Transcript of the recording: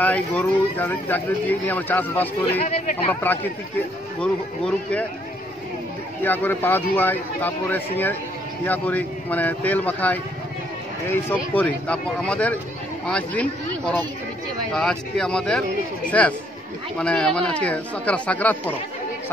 গাই গরু যাদের দিয়ে নিয়ে আমরা চাষবাস করি, আমরা প্রাকৃতিক গরুকে ইয়া করে পা ধুয়াই, তারপরে শিঙে ইয়া করি, মানে তেল মাখাই, এই সব করি। তারপর আমাদের 5 দিন পরব, আজকে আমাদের শেষ, মানে আজকে সাকরাত পরব।